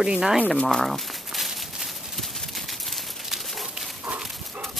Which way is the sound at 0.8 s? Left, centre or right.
Centre.